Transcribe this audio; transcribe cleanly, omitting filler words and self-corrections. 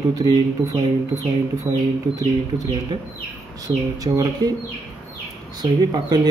3 into 5 into 5 into 5 into 3 into 3 అంటే so చివరికి so ఇవి పక్కన.